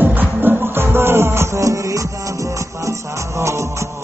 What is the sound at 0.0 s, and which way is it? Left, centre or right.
Music, right.